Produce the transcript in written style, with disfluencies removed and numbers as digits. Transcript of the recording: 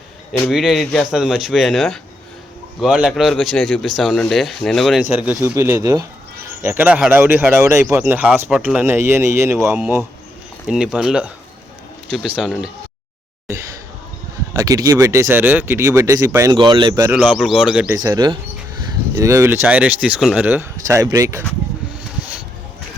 నేను video edit చేస్తుంది మర్చిపోయాను. గోడలు ఎక్కడి వరకు వచ్చినాయో చూపిస్తా ఉండండి. నిన్న కూడా నేను సరిగ్గా చూపించలేదు. ఎక్కడ హడావుడి హడావుడి అయిపోతుంది హాస్పిటల్ అని అయ్యని ఇయ్యని, వామ్మో ఎన్ని పనులు. చూపిస్తా ఉండండి. ఆ కిటికీ పెట్టేశారు. కిటికీ పెట్టేసి పైన గోడలు అయిపోయారు, లోపల గోడ కట్టేశారు. ఇదిగో వీళ్ళు చాయ్ రెస్ట్ తీసుకున్నారు, చాయ్ బ్రేక్.